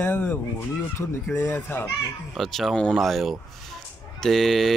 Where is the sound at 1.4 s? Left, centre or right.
Left.